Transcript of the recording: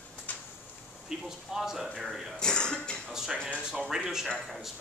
People's Plaza area. I was checking in, saw Radio Shack had a